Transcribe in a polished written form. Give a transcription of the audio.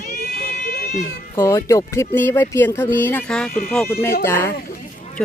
ขอจบคลิปนี้ไว้เพียงเท่านี้นะคะ คุณพ่อคุณแม่จ๋า